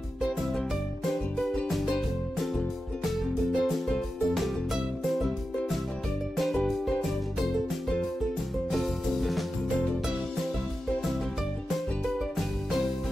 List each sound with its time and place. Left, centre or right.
0.2 s music: centre
1.7 s music: centre
6.3 s music: centre
8.6 s music: centre